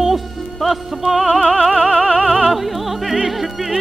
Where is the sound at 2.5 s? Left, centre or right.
Centre.